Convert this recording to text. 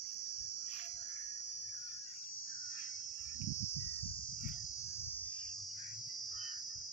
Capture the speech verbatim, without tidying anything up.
(no speech)